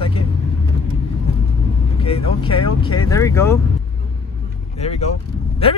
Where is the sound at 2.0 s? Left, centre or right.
Centre.